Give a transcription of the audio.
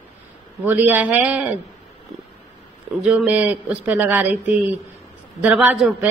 वो लिया है जो मैं उस पर लगा रही थी दरवाजों पे।